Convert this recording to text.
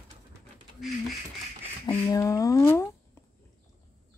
안녕.